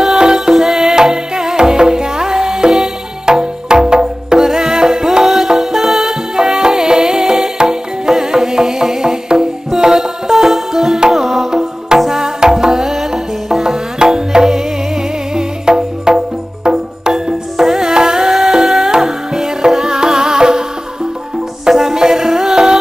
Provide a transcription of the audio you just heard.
Sing kae-kae ora butuh kae kae, butuhku mung saben dinane. Samira, Samira.